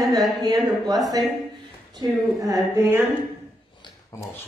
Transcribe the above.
A hand of blessing to Dan. I'm also.